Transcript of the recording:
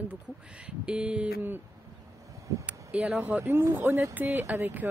Beaucoup. Et alors, humour, honnêteté avec